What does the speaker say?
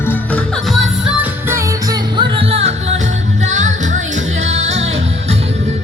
বসন্তে বিহুর লগন উতাল হয়ে যায়।